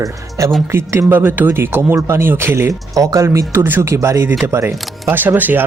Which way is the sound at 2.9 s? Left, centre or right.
Right.